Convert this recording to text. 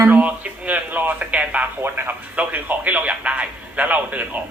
รอคิดเงินรอสแกนบาร์โค้ดนะครับ เราถือของที่เราอยากได้ แล้วเราเดินออก